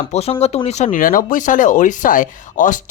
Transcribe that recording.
প্রসঙ্গত 1999 সালে ওড়িশায়।